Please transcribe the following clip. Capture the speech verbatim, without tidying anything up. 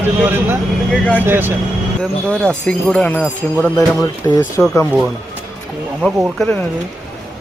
എന്ന് പറയുന്ന സ്റ്റേഷൻ. ഇതെന്തോ ഒരു അസിങ്കൂടാണ്. അസിങ്കൂടെ എന്തായാലും നമ്മൾ ടേസ്റ്റ് നോക്കാൻ പോവാണ്. നമ്മളെ കൂർക്കലാണ് ഇത്.